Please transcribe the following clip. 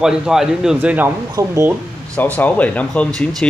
Gọi điện thoại đến đường dây nóng 04 66 750 99.